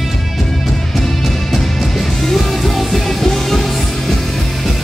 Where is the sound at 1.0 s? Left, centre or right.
Centre.